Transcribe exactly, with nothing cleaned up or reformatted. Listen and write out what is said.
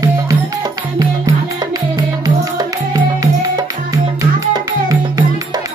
हलवे में लाल मेरे भोले।